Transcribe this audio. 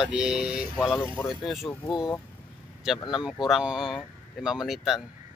Di Kuala Lumpur itu subuh jam 6 kurang 5 menitan.